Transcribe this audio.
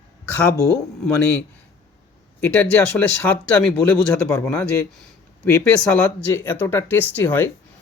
খাবো। মানে এটার যে আসলে স্বাদটা আমি বলে বোঝাতে পারবো না যে পেঁপে সালাদ যে এতটা টেস্টি হয়।